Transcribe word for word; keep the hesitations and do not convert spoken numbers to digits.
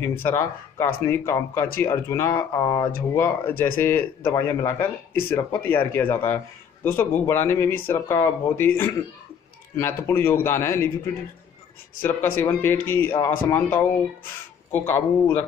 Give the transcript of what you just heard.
हिमसरा, कासनी, कामकाची, अर्जुना, झुआ जैसे दवाइयाँ मिलाकर इस सिरप को तैयार किया जाता है। दोस्तों, भूख बढ़ाने में भी इस सिरप का बहुत ही महत्वपूर्ण योगदान है। लिव सिरप का सेवन पेट की असमानताओं को काबू रख।